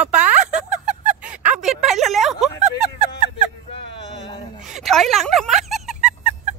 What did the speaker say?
ป๊าเอาบิดไปเร็ว Ride, baby, ride, baby, ride. ๆถอยหลังทำไม